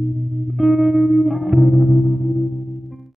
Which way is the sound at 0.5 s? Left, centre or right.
Centre.